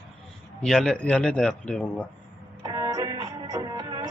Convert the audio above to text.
Yale de yapılıyor bunlar.